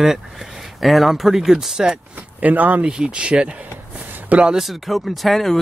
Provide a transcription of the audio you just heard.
It, and I'm pretty good set in Omni-Heat shit. But this is a Copen tent. It